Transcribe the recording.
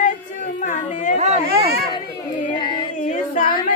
चुमन।